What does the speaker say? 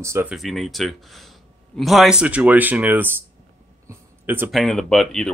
Stuff if you need to. My situation is it's a pain in the butt either.